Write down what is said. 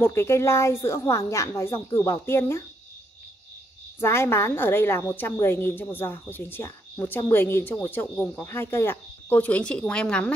Một cái cây lai giữa hoàng nhạn và dòng cửu bảo tiên nhé. Giá em bán ở đây là 110.000 cho một giò cô chú anh chị ạ. 110.000 cho một chậu gồm có hai cây ạ. Cô chú anh chị cùng em ngắm này.